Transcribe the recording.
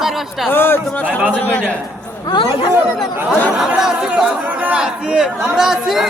ভাই, বাজে কয়টা? আমরা আছি।